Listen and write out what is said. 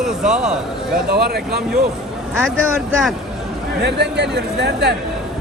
Ha. Bedava reklam yok. Hadi oradan. Nereden geliyoruz? Nereden?